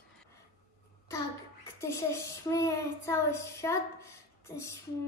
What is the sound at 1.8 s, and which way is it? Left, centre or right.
Speech, centre.